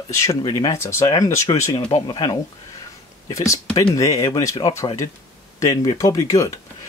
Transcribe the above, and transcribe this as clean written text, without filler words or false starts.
It shouldn't really matter. So having the screw sitting on the bottom of the panel, if it's been there when it's been operated, then we're probably good.